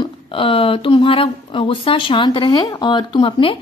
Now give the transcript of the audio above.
तुम्हारा गुस्सा शांत रहे और तुम अपने।